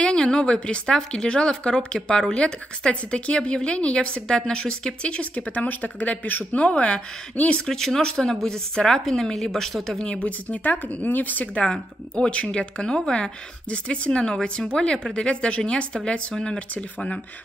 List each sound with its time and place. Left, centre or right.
0.0 s a woman's voice: left
7.6 s a woman's voice: centre
10.1 s speech: left
11.6 s a woman's voice: left